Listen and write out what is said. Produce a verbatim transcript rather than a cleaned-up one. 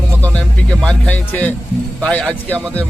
মতন এমপিকে মার খাইছে। তাই আজকে আমাদের।